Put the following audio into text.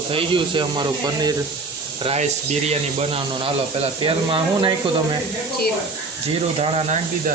થઈ ગયું છે અમારું પનીર રાઈસ બિરયાની બનાવવાનું. હાલો, પેલા તેલમાં શું નાખ્યું તમે? જીરું. જીરું, ધાણા નાખી દીધા.